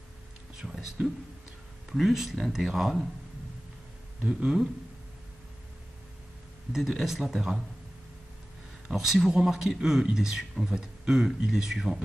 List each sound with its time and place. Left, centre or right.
1.0 s speech: centre
1.9 s speech: centre
4.2 s speech: centre
6.7 s speech: centre
8.9 s speech: centre